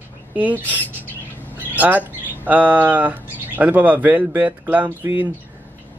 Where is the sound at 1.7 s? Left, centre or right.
Right.